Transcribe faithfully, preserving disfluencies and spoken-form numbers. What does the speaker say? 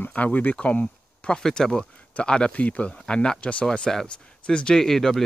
And we become profitable to other people and not just ourselves. This is J A W.